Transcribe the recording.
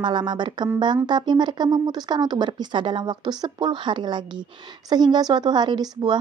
Lama-lama berkembang, tapi mereka memutuskan untuk berpisah dalam waktu 10 hari lagi. Sehingga suatu hari di sebuah